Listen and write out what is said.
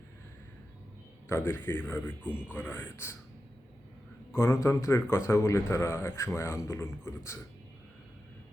তাদেরকে এইভাবে গুম করা হয়েছে। গণতন্ত্রের কথা বলে তারা একসময় আন্দোলন করেছে।